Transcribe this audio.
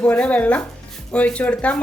ഇതുപോലെ വെള്ളം ഒഴിച്ചു കൊടുത്താൽ.